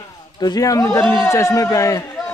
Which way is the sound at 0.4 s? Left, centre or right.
Left.